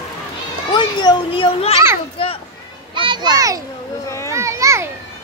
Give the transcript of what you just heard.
Ôi, nhiều nhiều loại cực ạ. Đây đây. Đây đây.